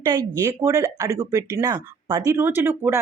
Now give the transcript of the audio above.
ఏ కోడలు అడుగుపెట్టినా 10 రోజులు కూడా.